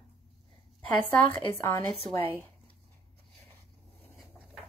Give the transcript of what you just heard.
Pesach is on its way.